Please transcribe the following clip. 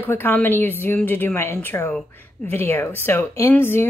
Quick, I'm going to use Zoom to do my intro video. So in Zoom,